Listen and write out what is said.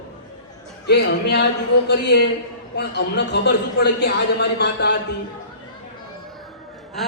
કે અમે આ દીવો કરીએ પણ અમને ખબર શું પડે કે આજ અમારી માતા હતી?